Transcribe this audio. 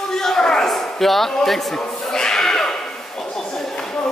Ja, denkst du.